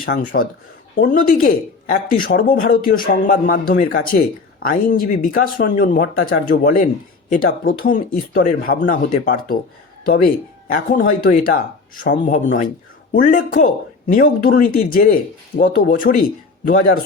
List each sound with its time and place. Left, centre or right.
0.0 s speech: left